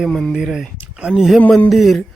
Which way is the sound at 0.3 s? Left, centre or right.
Centre.